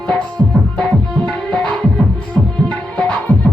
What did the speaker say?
(no speech)